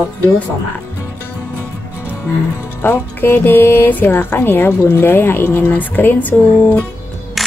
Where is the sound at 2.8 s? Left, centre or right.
Left.